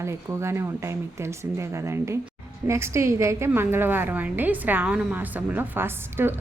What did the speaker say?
ఎక్కువగానే ఉంటాయి, మీకు తెలిసిందే కదండి. నెక్స్ట్ ఇదైతే మంగళవారం అండి. శ్రావణ మాసంలో ఫస్ట్